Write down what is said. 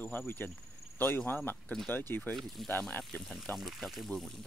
Ưu hóa quy trình, tối ưu hóa mặt kinh tế chi phí thì chúng ta mới áp dụng thành công được cho cái vườn của chúng ta.